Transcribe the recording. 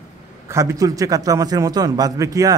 খাবি তুলছে কাতলা মাছের মতন, বাঁচবে কি আর?